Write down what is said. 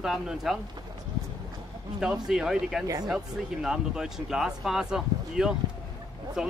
Damen und Herren, ich darf Sie heute ganz herzlich im Namen der Deutschen Glasfaser hier im